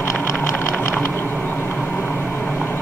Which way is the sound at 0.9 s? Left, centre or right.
Left.